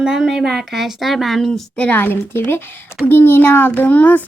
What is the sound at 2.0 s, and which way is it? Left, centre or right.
A child's voice, left.